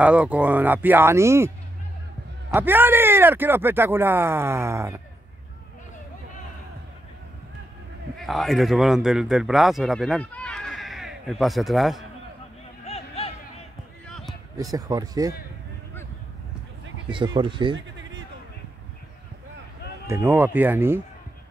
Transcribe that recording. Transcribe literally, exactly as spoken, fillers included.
Con Apiani. Apiani, el arquero espectacular. Ah, y lo tomaron del, del brazo, era penal. El pase atrás. Ese es Jorge. Ese es Jorge. De nuevo Apiani.